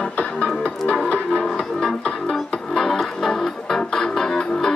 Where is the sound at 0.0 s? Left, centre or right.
Left.